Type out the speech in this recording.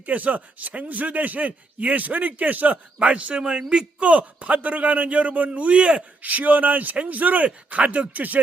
께서 생수 대신 예수님께서 말씀을 믿고 받으러 가는 여러분 위에 시원한 생수를 가득 주실.